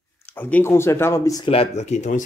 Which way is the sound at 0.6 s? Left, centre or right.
Left.